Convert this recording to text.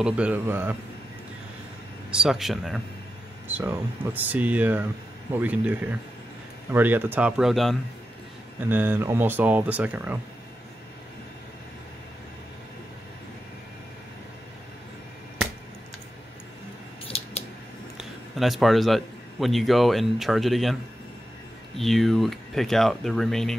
Little bit of suction there. So let's see what we can do here. I've already got the top row done, and then almost all of the second row. The nice part is that when you go and charge it again, you pick out the remaining